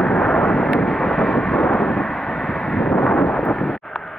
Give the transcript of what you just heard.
(no speech)